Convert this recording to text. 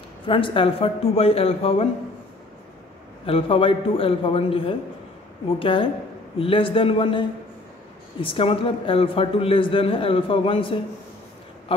Friends, alpha 2 by alpha 1, alpha by 2 alpha 1 जो है वो क्या है, लेस देन 1 है। इसका मतलब alpha 2 less than है अल्फा 1 से। अब।